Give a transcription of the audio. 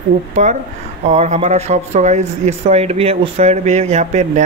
ऊपर। और हमारा शॉप तो गाइस इस साइड भी है, उस साइड भी है। यहाँ पे।